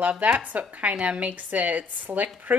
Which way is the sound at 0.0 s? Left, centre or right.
Right.